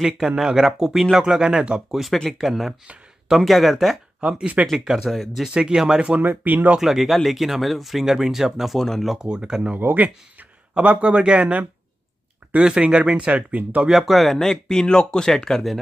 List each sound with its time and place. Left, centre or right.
0.4 s speech: centre
1.9 s speech: centre
4.2 s speech: centre
5.5 s speech: centre
6.2 s speech: right
6.8 s speech: centre
9.8 s speech: right
10.7 s speech: right
12.6 s speech: centre
13.5 s speech: right
13.8 s speech: centre